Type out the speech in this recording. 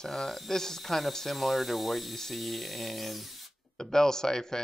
This is kind of similar to what you see in the Bell siphon.